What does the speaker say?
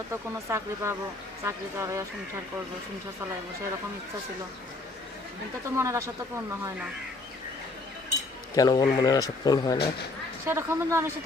তো কোনো চাকরি পাবো, চাকরি করে সংসার করবো, সংসার চালাইবো, সেরকম ইচ্ছা ছিল, কিন্তু তো মনের আশা তো পূর্ণ হয় না। কেন বোন মনের আশা পূরণ হয় না? সেরকম মানুষই।